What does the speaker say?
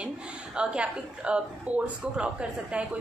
कि आपके पोर्स को क्लॉग कर सकता है कोई।